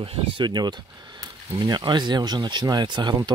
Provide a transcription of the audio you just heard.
Сегодня вот у меня Азия уже начинается.